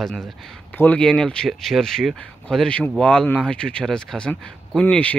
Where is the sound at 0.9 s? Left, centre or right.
Centre.